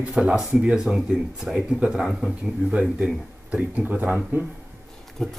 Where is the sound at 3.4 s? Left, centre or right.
Right.